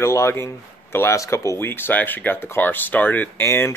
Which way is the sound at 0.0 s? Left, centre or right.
Left.